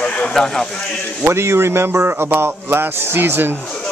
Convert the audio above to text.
Don Hoppe. What do you remember about last season?